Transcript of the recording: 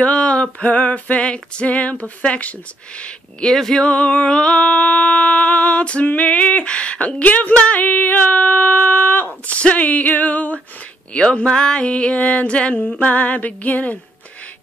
Your perfect imperfections. Give your all to me. I'll give my all to you. You're my end and my beginning.